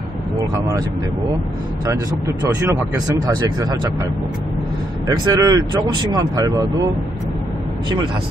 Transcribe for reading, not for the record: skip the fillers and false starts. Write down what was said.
그걸 감안하시면 되고, 자, 이제 속도 저 신호 바뀌었으면 다시 엑셀 살짝 밟고, 엑셀을 조금씩만 밟아도 힘을 다.